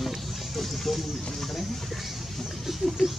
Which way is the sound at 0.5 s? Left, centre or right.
Centre.